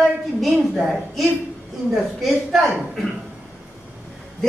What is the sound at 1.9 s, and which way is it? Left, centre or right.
Speech, centre.